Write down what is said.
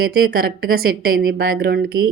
అయితే కరెక్ట్గా సెట్ అయింది బ్యాక్గ్రౌండ్కి.